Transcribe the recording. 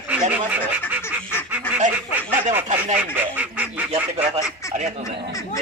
やります？はい。まあでも足りないんで、やってください。ありがとうございます。